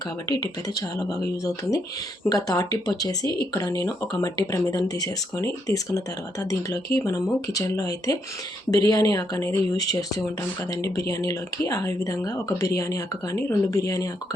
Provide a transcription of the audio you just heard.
కాబట్టి ఈ టిప్ అయితే చాలా బాగా యూజ్ అవుతుంది. ఇంకా థర్డ్ టిప్ వచ్చేసి ఇక్కడ నేను ఒక మట్టి ప్రమిదను తీసుకున్న తర్వాత దీంట్లోకి మనము కిచెన్లో అయితే బిర్యానీ ఆకు అనేది యూజ్ చేస్తూ ఉంటాం కదండి బిర్యానీలోకి. ఆ విధంగా ఒక బిర్యానీ ఆకు కానీ రెండు బిర్యానీ ఆకు.